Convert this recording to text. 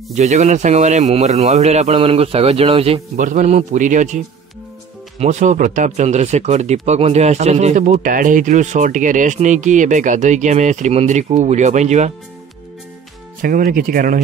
ଜୟ ଜଗନ୍ନାଥ ସାଙ୍ଗମାନେ, ମୁଁ ମୋର ନୂଆ ଭିଡ଼ିଓରେ ଆପଣମାନଙ୍କୁ ସ୍ୱାଗତ ଜଣାଉଛି। ବର୍ତ୍ତମାନ ମୁଁ ପୁରୀରେ ଅଛି। ମୋ ସହ ପ୍ରତାପ, ଚନ୍ଦ୍ରଶେଖର, ଦୀପକ ମଧ୍ୟ ଆସିଛନ୍ତି। ସମସ୍ତେ ବହୁତ ଟାୟାର୍ଡ ହେଇଥିଲୁ, ସୋ ଟିକେ ରେଷ୍ଟ ନେଇକି ଏବେ ଗାଧୋଇକି ଆମେ ଶ୍ରୀମନ୍ଦିରକୁ ବୁଲିବା ପାଇଁ ଯିବା। ସାଙ୍ଗମାନେ, କିଛି କାରଣ।